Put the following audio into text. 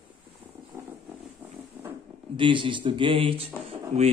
This is the gate. We